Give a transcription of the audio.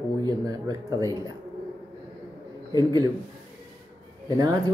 പോയി എന്ന് വ്യക്തതയില്ല. എങ്കിലും ജനാധിപത്യ.